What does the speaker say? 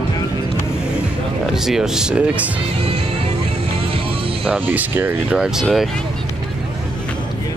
Got Z06. That'd be scary to drive today.